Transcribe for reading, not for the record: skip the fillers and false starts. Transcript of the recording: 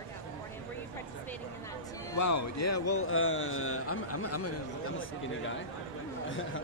Workout beforehand. Were you participating in that too? Wow, yeah, well, I'm a skinny guy.